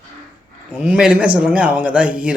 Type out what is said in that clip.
உண்மையிலுமே சொல்லுங்க, அவங்க தான் ஹீரோ.